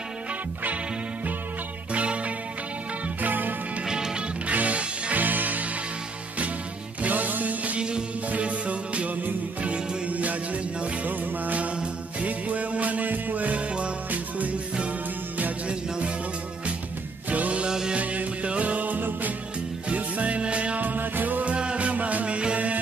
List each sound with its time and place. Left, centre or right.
2.0 s music: right
3.2 s music: right
3.8 s music: centre
4.5 s music: right
5.2 s music: right
7.0 s music: right
17.3 s music: right
17.6 s music: centre
17.9 s music: right
19.9 s music: right
21.5 s music: right